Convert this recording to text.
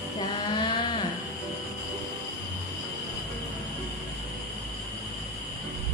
จ้า